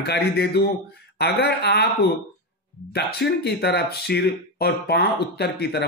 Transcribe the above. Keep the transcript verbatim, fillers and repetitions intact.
जानकारी दे दूं, अगर आप दक्षिण की तरफ सिर और पांव उत्तर की तरफ।